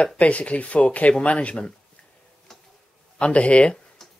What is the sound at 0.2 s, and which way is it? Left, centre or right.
Speech, left.